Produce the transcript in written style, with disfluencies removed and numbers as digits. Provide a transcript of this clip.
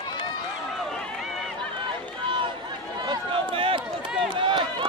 Let's go, Mac! Let's go, Mac!